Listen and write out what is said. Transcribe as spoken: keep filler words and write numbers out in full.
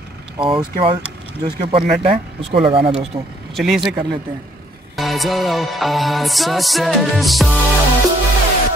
और उसके बाद जो इसके ऊपर नट है उसको लगाना है दोस्तों। चलिए इसे कर लेते हैं। Our hearts are set in stone.